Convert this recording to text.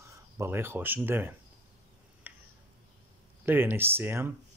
بەڵێ خۆشم دەوێن. لە وێنەی سێیەم.